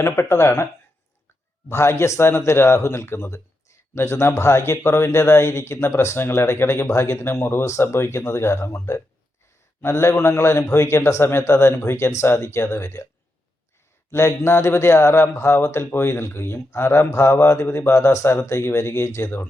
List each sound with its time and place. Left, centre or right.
0.0 s a man's voice: left
1.7 s a man's voice: left
14.1 s a man's voice: left